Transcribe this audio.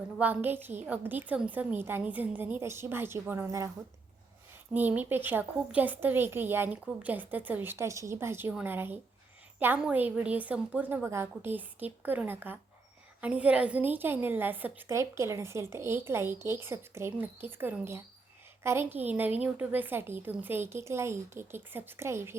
वांग्याची अगदी चमचमीत आणि झणझणीत अशी भाजी बनवणार आहोत. नेहमीपेक्षा खूप जास्त वेगळी आणि खूप जास्त चविष्ट अशी ही भाजी होणार आहे. त्यामुळे व्हिडिओ संपूर्ण बघा, कुठे स्किप करू नका. आणि जर अजूनही चॅनलला सबस्क्राईब केलं नसेल तर एक लाईक, एक सबस्क्राईब नक्कीच करून घ्या, कारण की नवीन यूट्यूबरसाठी तुमचं एक एक लाईक, एक एक सबस्क्राईब हे.